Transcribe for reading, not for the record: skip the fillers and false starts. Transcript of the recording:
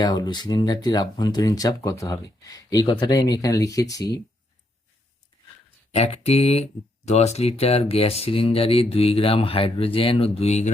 হলো, সিলিন্ডারটির আভ্যন্তরীণ চাপ কত হবে? এই কথাটাই আমি এখানে লিখেছি। একটি 10 লিটার গ্যাস সিলিন্ডারে 2 গ্রাম হাইড্রোজেন ও 2 গ্রাম।